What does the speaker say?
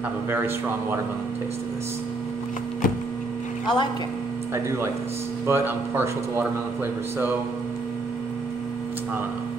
Have a very strong watermelon taste to this. I like it. I do like this, but I'm partial to watermelon flavor, so I don't know.